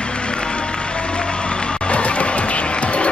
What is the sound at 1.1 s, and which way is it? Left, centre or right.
Music, left.